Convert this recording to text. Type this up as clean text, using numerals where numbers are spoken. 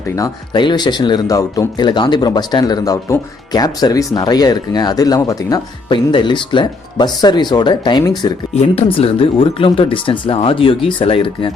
அப்படின்னா ரயில்வே ஸ்டேஷன்ல இருந்தாகட்டும், இல்லை காந்திபுரம் பஸ் ஸ்டாண்ட்ல இருந்தாகட்டும் கேப் சர்வீஸ் நிறைய இருக்குங்க. அது இல்லாமல் பார்த்தீங்கன்னா இப்போ இந்த லிஸ்ட்டில் பஸ் சர்வீஸோட டைமிங்ஸ் இருக்குது. என்ட்ரன்ஸ்ல இருந்து 1 கிலோமீட்டர் டிஸ்டன்ஸில் ஆதியோகி சிலை இருக்குங்க.